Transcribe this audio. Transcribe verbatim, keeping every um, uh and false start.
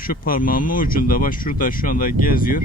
Şu parmağımın ucunda bak, şurada şu anda geziyor.